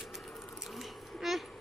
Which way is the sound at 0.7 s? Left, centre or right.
Centre.